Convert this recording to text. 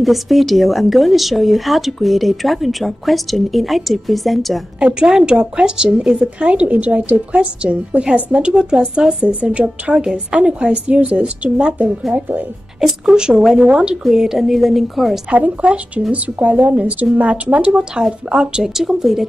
In this video, I'm going to show you how to create a drag and drop question in ActivePresenter. A drag and drop question is a kind of interactive question which has multiple drop sources and drop targets and requires users to map them correctly. It's crucial when you want to create an e-learning course. Having questions require learners to match multiple types of objects to complete a